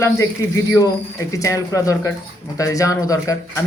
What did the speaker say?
যে একটি ভিডিও, একটি চ্যানেল খোলা দরকার এবং তাদের জানানো দরকার। আমি।